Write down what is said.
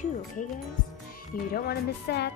Okay guys? You don't want to miss that.